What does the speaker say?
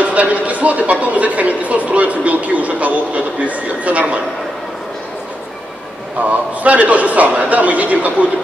Аминокислоты, потом из этих аминокислот строятся белки уже того, кто этот лист съел. Все нормально. С нами то же самое, да, мы едим какую-то